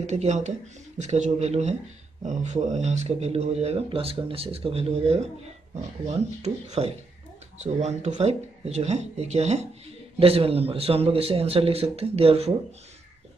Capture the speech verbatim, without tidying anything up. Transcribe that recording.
देखते हैं क्या होता है। इसका जो वैल्यू है, यहाँ इसका वैल्यू हो जाएगा, प्लस करने से इसका वैल्यू हो जाएगा one two five. So one two five ये जो है ये क्या है, डेसिमल नंबर है। सो हम लोग इसे आंसर लिख सकते हैं, देयरफॉर।